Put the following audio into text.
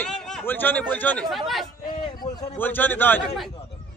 બોલશો નહીં, બોલશો નહીં, બોલશો નહીં, થવા દો.